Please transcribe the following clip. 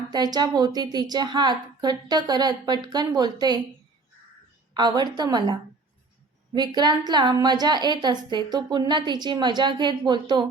त्याच्या भोवती तिचे हात घट्ट करत पटकन बोलते, आवडतं मला. विक्रांतला मजा येत असते. तो पुन्हा तिची मजा घेत बोलतो.